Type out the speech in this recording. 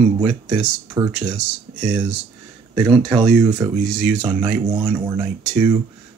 With this purchase is they don't tell you if it was used on night one or night two.